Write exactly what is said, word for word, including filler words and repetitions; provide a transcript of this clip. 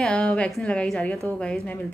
Vaccine लगाई जा रही है। तो गाइस मैं मिलती।